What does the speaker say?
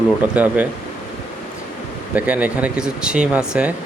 ওঠাতে হবে। দেখেন এখানে কিছু ছিম আছে।